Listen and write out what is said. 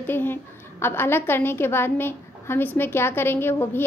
हैं। अब अलग करने के बाद में हम इसमें क्या करेंगे वो भी।